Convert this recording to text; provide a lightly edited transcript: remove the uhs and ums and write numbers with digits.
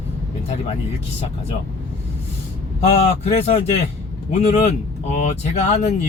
멘탈이 많이 잃기 시작하죠. 그래서 이제 오늘은 제가 하는